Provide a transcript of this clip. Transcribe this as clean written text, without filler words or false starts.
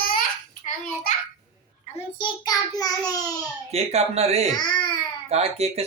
आम्ही आता केक कापणार आहे. केक कापणार रे? हा. काय केक?